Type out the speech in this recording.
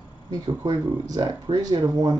Mikko Koivu, Zach Parise out of 1.